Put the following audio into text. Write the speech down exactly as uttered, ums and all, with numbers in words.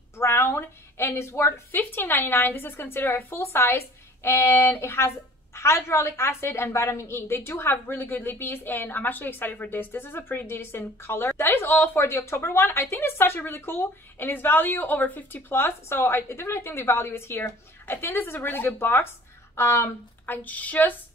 Brown, and it's worth fifteen ninety-nine. This is considered a full size, and it has hyaluronic acid and vitamin E. They do have really good lippies, and I'm actually excited for this. This is a pretty decent color. That is all for the October one. I think it's such a really cool, and its value over fifty plus. So I definitely think the value is here. I think this is a really good box. Um, I just